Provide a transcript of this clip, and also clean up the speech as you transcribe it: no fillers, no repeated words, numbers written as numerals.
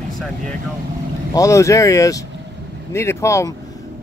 San Diego. All those areas, need to call them.